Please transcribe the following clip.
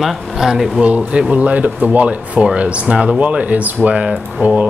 That, and it will load up the wallet for us. Now the wallet is where all